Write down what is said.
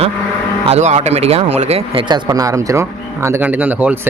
அதுவும் ஆட்டோமேட்டிக்காக உங்களுக்கு எக்ஸாஸ்ட் பண்ண ஆரம்பிச்சிடும். அதுக்காண்டி தான் அந்த ஹோல்ஸ்.